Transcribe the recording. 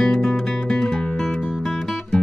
(no speech)